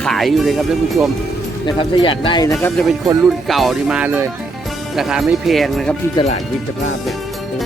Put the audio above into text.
ขายอยู่เลยครับท่านผู้ชมนะครับถ้าอยากได้นะครับ จะเป็นคนรุ่นเก่านี่มาเลย ราคาไม่แพงนะครับที่ตลาดมิตรภาพเนี่ย